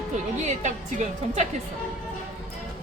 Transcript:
여기에 딱 지금 정착했어.